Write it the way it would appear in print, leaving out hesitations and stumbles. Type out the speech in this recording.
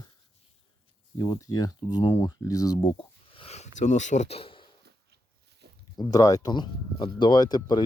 І от є тут знову лізе збоку. Це у нас сорт Драйтон. А давайте перейдемо.